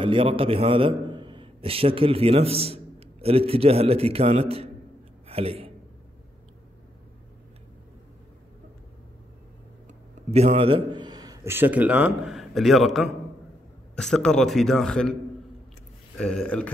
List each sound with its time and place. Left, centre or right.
0.0 s a man's voice: right
10.3 s a man's voice: right; by 15.1 s centre
16.2 s a man's voice: centre